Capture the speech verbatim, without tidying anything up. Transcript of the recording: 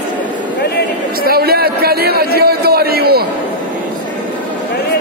Вставляет колено, делает долариву.